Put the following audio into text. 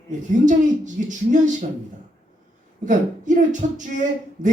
예, 굉장히 이게 중요한 시간입니다. 그러니까 1월 첫 주에 내